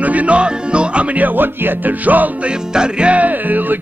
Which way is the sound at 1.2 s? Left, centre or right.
Right.